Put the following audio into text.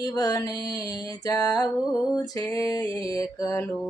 જીવને જાવું છે એકલું.